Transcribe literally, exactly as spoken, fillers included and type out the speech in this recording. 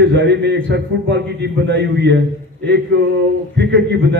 हज़ारे में एक साथ फुटबॉल की टीम बनाई हुई है, एक क्रिकेट की बनाई।